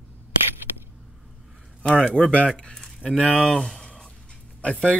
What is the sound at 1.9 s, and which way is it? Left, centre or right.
Speech, centre.